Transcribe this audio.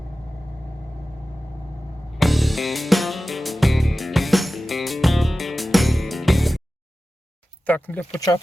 Так, для початку.